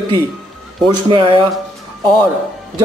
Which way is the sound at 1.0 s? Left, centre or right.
Right.